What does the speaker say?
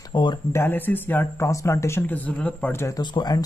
और डायलिसिस या ट्रांसप्लांटेशन की जरूरत पड़ जाए तो उसको एंड।